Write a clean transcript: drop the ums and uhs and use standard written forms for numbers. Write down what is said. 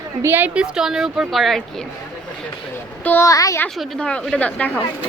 VIP স্টোনের উপর করা আর কি। তো এই আসো, একটু ধরো, ওটা দেখাও।